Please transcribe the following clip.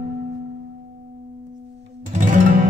(no speech)